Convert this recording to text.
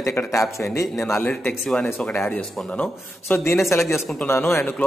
అయితే ఇక్కడ ట్యాప్ చేయండి. నేను ఆల్రెడీ టెక్సివా అనేసి ఒకటి యాడ్ చేసుకున్నాను. సో దీన్నే సెలెక్ట్ చేసుకుంటున్నాను అండ్.